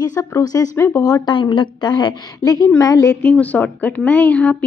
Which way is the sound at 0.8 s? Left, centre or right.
Left.